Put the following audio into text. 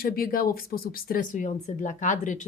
Przebiegało w sposób stresujący dla kadry, czy